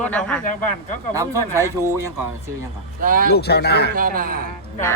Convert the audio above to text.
นะคะ จากบ้านเขาก็ น้ำส้มสายชูยังก่อนซื้อยังก่อน ลูกชาวนา ชาวนา